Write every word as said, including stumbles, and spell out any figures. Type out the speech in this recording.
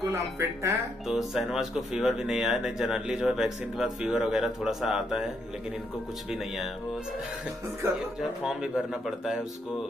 हम फिट हैं। तो शहनवाज को फीवर भी नहीं आया, नहीं जनरली जो है वैक्सीन के बाद फीवर वगैरह थोड़ा सा आता है, लेकिन इनको कुछ भी नहीं आया। तो एक जो है फॉर्म भी भरना पड़ता है उसको।